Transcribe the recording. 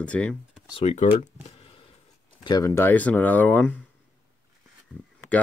Team. Sweet card. Kevin Dyson, another one.